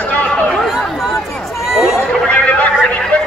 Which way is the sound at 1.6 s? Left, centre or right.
Centre.